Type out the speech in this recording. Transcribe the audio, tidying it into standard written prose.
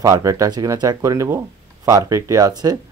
Perfect আছে কিনা check করে নেব। পারফেক্টই আছে।